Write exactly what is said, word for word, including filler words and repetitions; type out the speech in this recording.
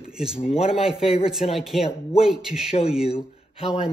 Is one of my favorites, and I can't wait to show you how I